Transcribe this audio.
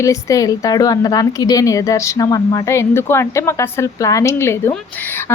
పిలిస్తే వెళ్తాడు అన్నదానికి ఇదే నిదర్శనం అనమాట. ఎందుకు అంటే మాకు అసలు ప్లానింగ్ లేదు.